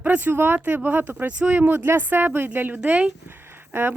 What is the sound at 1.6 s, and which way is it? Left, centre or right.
Speech, right.